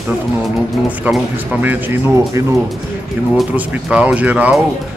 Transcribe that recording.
Tanto no Oftalon principalmente e no outro hospital geral.